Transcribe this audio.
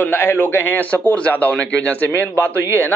नाअहल हो गए हैं स्कोर ज़्यादा होने की वजह से। मेन बात तो ये है ना।